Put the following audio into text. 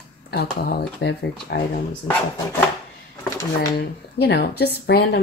alcoholic beverage items and stuff like that. And then, you know, just random